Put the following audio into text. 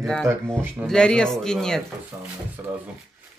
Я так мощно для резки нет. Это самое сразу.